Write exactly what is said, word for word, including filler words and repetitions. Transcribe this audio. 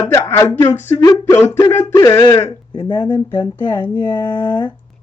근데 안경 쓰면 변태 같아. 은하는 변태 아니야.